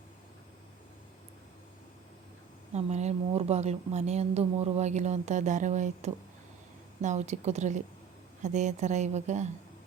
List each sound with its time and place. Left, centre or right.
2.7 s speech: right